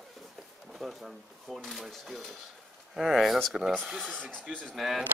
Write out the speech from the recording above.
Plus, I'm honing my skills. Alright, that's good enough. Excuses, excuses, man.